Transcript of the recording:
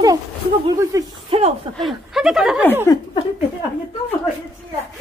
이거 물고 있어. 새가 없어. 빨리. 한 대까지 빨리 빼. 야, 얘 또 물어, 얘.